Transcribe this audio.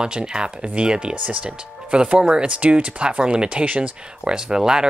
Launch an app via the assistant. For the former, it's due to platform limitations, whereas for the latter,